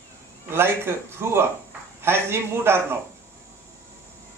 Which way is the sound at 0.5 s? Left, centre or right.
Right.